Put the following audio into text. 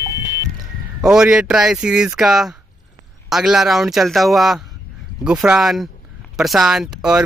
और ये tri series का अगला राउंड चलता हुआ गुफरान, प्रशांत और